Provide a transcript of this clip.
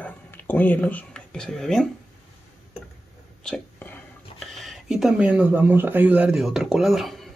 Con hielos, que se vea bien. Sí. Y también nos vamos a ayudar de otro colador.